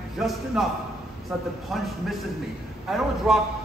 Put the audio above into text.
Just enough so that the punch misses me. I don't drop.